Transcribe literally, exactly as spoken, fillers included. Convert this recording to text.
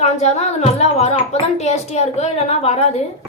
காஞ்சாதான் அது நல்லா வரும். அப்போ தான் டேஸ்டியாக இருக்கும், இல்லைன்னா வராது.